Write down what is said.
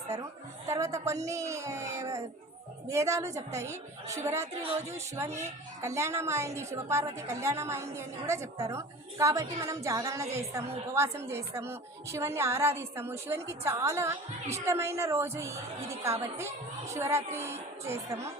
తర్వాత కొన్ని వేదాలు చెప్తాయి, శివరాత్రి రోజు శివుని కళ్యాణం అయింది, శివపార్వతి కళ్యాణం అయింది అని కూడా చెప్తారు. కాబట్టి మనం జాగరణ చేస్తాము, ఉపవాసం చేస్తాము, శివుని ఆరాధిస్తాము. శివునికి చాలా ఇష్టమైన రోజు ఇది కాబట్టి శివరాత్రి చేస్తాము.